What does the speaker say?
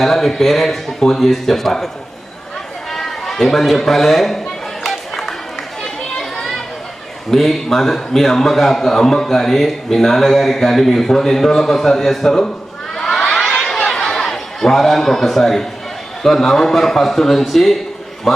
మీ పేరెంట్స్కి ఫోన్ చేసి చెప్పాలి. ఏమని చెప్పాలి? మీ అమ్మకు కానీ మీ నాన్నగారికి కానీ మీ ఫోన్ ఎన్ని రోజులకు ఒకసారి చేస్తారు? వారానికి ఒకసారి. సో నవంబర్ 1 నుంచి.